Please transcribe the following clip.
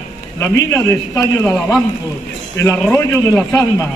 La mina de estaño de Alabancos, el arroyo de las Almas.